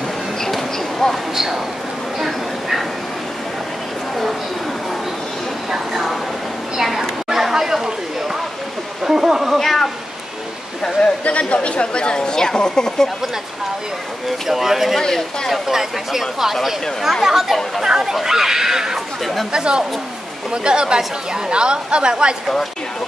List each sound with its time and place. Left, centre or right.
0.4 s a sound: centre
1.3 s speech: centre
2.1 s bow-wow: centre
6.8 s a sound: centre
9.0 s a sound: centre
9.6 s cat: centre
11.0 s a woman's voice: left
14.5 s speech: centre
15.0 s speech: centre
15.5 s a woman's voice: centre; by 22.1 s right